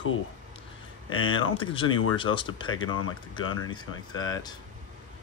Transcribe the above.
Cool. And I don't think there's anywhere else to peg it on, like the gun or anything like that.